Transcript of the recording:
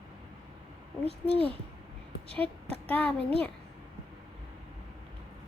อุ๊ย นี่ไง ใช่ตะกร้าไหมเนี่ย